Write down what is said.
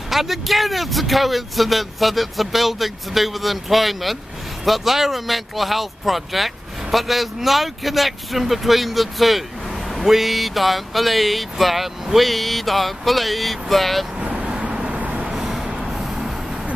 And again, it's a coincidence that it's a building to do with employment, that they're a mental health project, but there's no connection between the two. We don't believe them. We don't believe them.